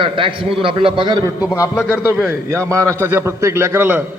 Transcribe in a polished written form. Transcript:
टॅक्समधून आपल्याला पगार भेटतो. मग आपलं कर्तव्य आहे या महाराष्ट्राच्या प्रत्येक लेकराला.